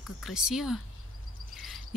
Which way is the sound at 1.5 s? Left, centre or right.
Centre.